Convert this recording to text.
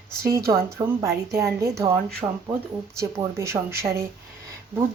শ্রীযন্ত্রম বাড়িতে আনলে ধন সম্পদ উপচে পড়বে সংসারে।